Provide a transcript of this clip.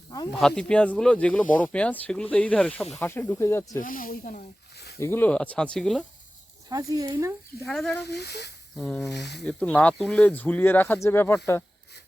ভাতি পেঁয়াজগুলো, যেগুলো বড় পেঁয়াজ, সেগুলো তো এই ধারে সব ঘাসে ঢুকে যাচ্ছে। না না, ওইখানে। এগুলো আর ছাঁচিগুলো? ছাঁচি এই না, ঝাড়া ঝাড়া হয়েছে। এ তো না তুললে ঝুলিয়ে রাখার যে ব্যাপারটা।